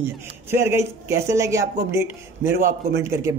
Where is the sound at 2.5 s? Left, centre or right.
Right.